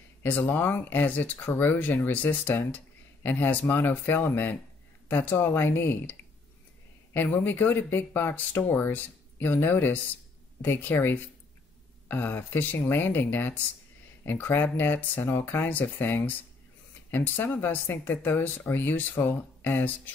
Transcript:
As long as it's corrosion resistant and has monofilament, that's all I need. And when we go to big box stores, you'll notice they carry fishing landing nets and crab nets and all kinds of things. And some of us think that those are useful as